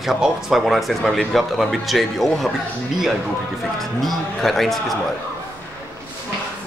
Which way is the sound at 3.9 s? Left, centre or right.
Centre.